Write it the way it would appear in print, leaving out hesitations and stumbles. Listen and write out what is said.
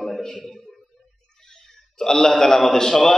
তো আল্লাহ তাআলা আমাদের সবাই।